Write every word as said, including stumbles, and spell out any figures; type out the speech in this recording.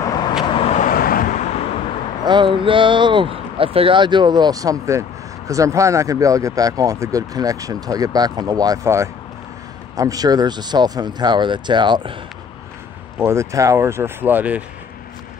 Oh no! I figure I'd do a little something because I'm probably not gonna be able to get back on with a good connection until I get back on the Wi-Fi. I'm sure there's a cell phone tower that's out, or the towers are flooded.